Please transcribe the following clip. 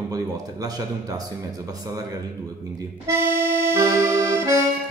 Un po' di volte, lasciate un tasto in mezzo, basta allargare il 2, quindi.